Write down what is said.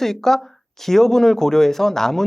수익과 기여분을 고려해서 남은